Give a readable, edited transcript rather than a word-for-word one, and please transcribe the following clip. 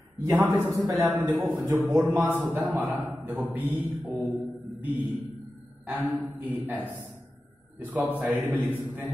यहाँ पे सबसे पहले आपने देखो जो बोडमास होता है हमारा, देखो BODMAS, इसको आप साइड में लिख सकते हैं।